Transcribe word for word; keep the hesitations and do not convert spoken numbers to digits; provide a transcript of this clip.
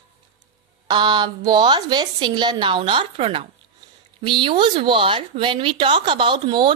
uh, was with singular noun or pronoun. We use were when we talk about more.